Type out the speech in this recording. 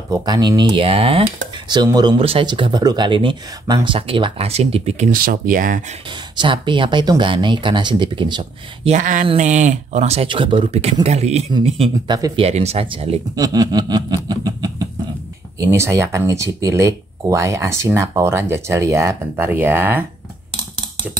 Bukan ini ya. Seumur-umur saya juga baru kali ini masak iwak asin dibikin sop ya. Sapi apa itu nggak aneh ikan asin dibikin sop? Ya aneh, orang saya juga baru bikin kali ini. Tapi biarin saja, Lik. Ini saya akan ngicipi, Lik, kuah asin apa orang jajal ya, bentar ya.